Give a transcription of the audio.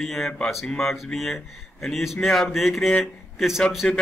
हैं, passing marks भी हैं। यानी इसमें आप देख रहे हैं कि सबसे।